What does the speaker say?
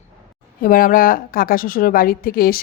এবার আমরা কাকা শ্বশুরের বাড়ির থেকে এসে।